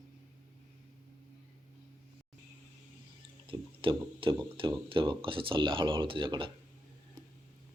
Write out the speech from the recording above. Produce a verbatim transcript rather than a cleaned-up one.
ते बघ, ते बघ, ते बघ, ते बघ, ते बघ, कसं चाललं आहे हळूहळू त्याच्याकडं.